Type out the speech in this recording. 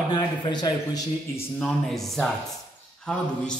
Ordinary differential equation is non-exact. How do we